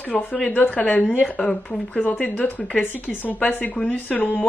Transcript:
J'en ferai d'autres à l'avenir pour vous présenter d'autres classiques qui sont pas assez connus selon moi.